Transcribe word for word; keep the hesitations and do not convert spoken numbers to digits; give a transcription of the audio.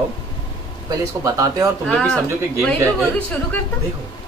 पहले इसको बताते हैं और तुम लोग भी समझो कि गेम क्या है। वही मैं बोलूं, शुरू करता। देखो।